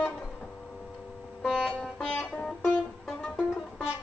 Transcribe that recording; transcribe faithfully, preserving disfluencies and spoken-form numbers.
(no speech)